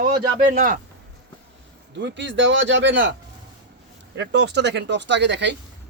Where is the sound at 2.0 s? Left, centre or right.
Right.